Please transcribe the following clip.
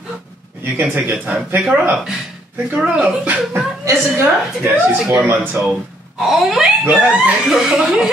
You can take your time. Pick her up. Pick her up. It's a girl? Yeah, she's 4 months old. Oh my Go ahead, pick her up.